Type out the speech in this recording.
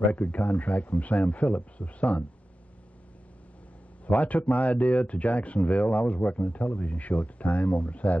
Record contract from Sam Phillips of Sun. So I took my idea to Jacksonville. I was working a television show at the time on a Saturday.